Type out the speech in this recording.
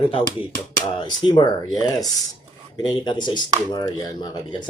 Anong tawag dito? Steamer, yes. Pinainit natin sa steamer, yan mga kaibigan.